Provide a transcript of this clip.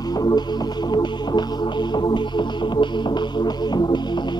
(no speech)